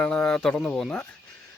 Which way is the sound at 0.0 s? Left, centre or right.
Centre.